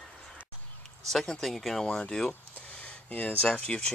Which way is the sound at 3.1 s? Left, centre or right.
Left.